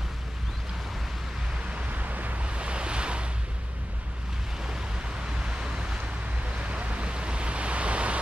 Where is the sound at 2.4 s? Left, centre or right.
Right.